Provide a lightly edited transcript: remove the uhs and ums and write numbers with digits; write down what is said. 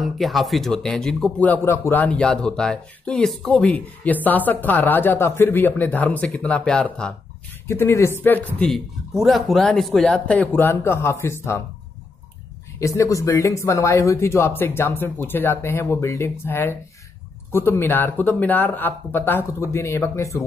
के हाफिज होते हैं, जिनको पूरा पूरा कुरान याद होता है। तो इसको भी, ये शासक था, राजा था, फिर भी अपने धर्म से कितना प्यार था, कितनी रिस्पेक्ट थी, पूरा कुरान इसको याद था, ये कुरान का हाफिज था। इसने कुछ बिल्डिंग्स बनवाई हुई थी जो आपसे एग्जाम्स में पूछे जाते हैं। वो बिल्डिंग्स है कुतुब मीनार। कुतुब मीनार आपको पता है कुतुबुद्दीन ऐबक ने शुरू।